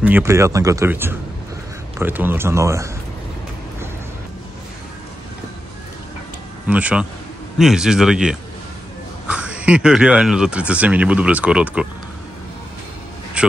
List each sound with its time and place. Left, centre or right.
0.0 s speech: centre
6.7 s speech: centre
13.4 s a sound: centre